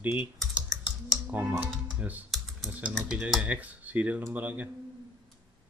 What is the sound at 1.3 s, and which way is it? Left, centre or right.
Speech, right.